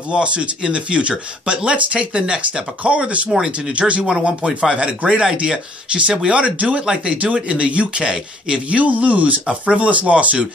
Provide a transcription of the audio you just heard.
Lawsuits in the future. But let's take the next step. A caller this morning to New Jersey 101.5 had a great idea. She said we ought to do it like they do it in the UK. If you lose a frivolous lawsuit,